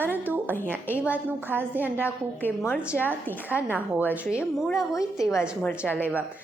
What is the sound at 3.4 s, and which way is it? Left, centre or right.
Speech, right.